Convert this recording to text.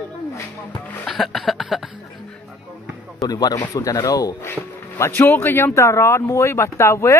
និវត្តន៍របស់ស៊ុនចាន់រ៉ូបាទជួកខ្ញុំតារនមួយបាទតាវេ។